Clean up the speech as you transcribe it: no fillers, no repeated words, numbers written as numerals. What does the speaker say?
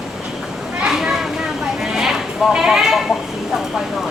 บอกสีส่องไฟหน่อย